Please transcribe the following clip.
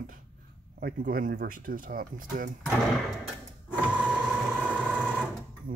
I can go ahead and reverse it to the top instead. And